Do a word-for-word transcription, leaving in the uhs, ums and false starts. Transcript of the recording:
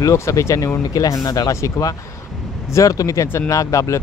लोकसभेच्या निवडणुकीला ह्यांना धडा शिकवा. जर तुम्ही त्यांचं नाक दाबलं.